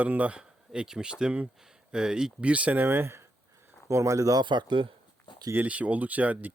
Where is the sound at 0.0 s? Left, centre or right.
Right.